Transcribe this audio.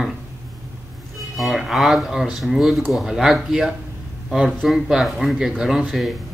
और आद और समूद को हलाक किया और तुम पर उनके घरों से।